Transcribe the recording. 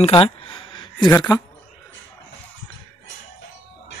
का है इस घर का।